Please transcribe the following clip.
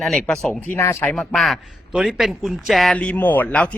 อเนกประสงค์ที่น่าใช้มากๆ ตัวนี้เป็นกุญแจรีโมทแล้วที่